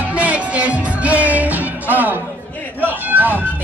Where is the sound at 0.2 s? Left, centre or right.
Centre.